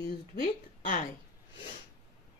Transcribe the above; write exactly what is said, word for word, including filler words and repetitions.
Used with I.